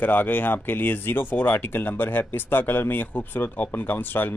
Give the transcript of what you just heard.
आ गए हैं आपके लिए। 04 आर्टिकल नंबर है, पिस्ता कलर में ये खूबसूरत open gown style.